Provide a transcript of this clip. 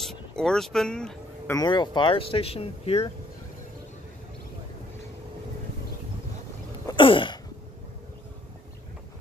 Orsbon Memorial Fire Station here.